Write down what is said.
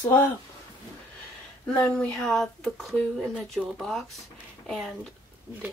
Slow. And then we have The Clue in the Jewel Box and